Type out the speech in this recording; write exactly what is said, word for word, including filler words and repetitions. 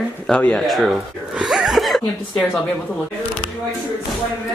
Oh yeah, yeah. True. Up the stairs, I'll be able to look. Would you like to explain this?